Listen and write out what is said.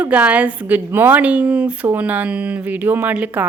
Guys, good morning. So ನಾನು video ಮಾಡ್ಲಿಕ್ಕೆ.